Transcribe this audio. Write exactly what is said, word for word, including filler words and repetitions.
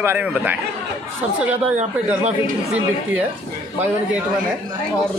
बारे में बताएं। सबसे ज़्यादा यहाँ पे derma fifteen cream बिकती है, by one get one है और।